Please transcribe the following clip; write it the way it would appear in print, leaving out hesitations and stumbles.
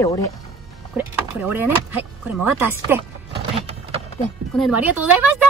お礼。これお礼ね。はい。これも渡して。はい。で、この間もありがとうございました。